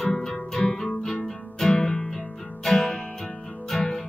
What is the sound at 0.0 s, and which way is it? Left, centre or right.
Music, centre.